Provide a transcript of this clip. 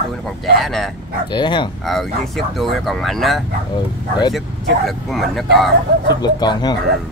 Tôi nó còn trẻ nè. Còn trẻ ha. Ờ, với sức tôi nó còn mạnh á. Ừ, để sức lực của mình nó còn. Sức lực còn ha. Ừ.